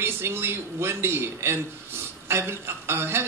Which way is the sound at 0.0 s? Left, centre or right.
Right.